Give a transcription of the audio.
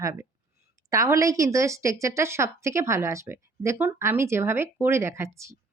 হবে, তাহলেই কিন্তু এর টেক্সচারটা সব থেকে ভালো আসবে। দেখুন আমি যেভাবে করে দেখাচ্ছি।